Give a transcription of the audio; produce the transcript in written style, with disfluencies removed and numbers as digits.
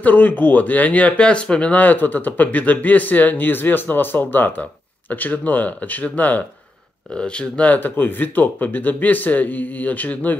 Год, и они опять вспоминают вот это победобесие неизвестного солдата. Очередной такой виток победобесия и очередной.